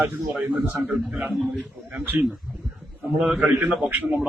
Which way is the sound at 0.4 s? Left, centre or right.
Right.